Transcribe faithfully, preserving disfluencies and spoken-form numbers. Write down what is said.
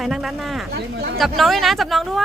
นั่งด้านหน้า จับน้องด้วยนะ จับน้องด้วย